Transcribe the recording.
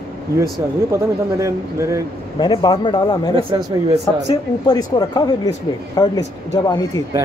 USA मुझे पता नहीं था, मेरे मैंने बाद में डाला, मैंने रेफरेंस में यूएसए सबसे ऊपर इसको रखा, फिर लिस्ट में थर्ड लिस्ट जब आनी थी।